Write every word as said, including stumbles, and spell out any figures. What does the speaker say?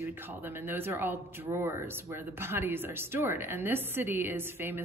You would call them, and those are all drawers where the bodies are stored. And this city is famous.